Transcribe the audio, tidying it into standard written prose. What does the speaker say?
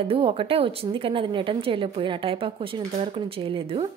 ఒకటే వచ్చింది, కానీ అది నేను అటెంప్ట్ చేయలేకపోయాను. ఆ type of question ఇంతవరకు నేను చేయలేదు.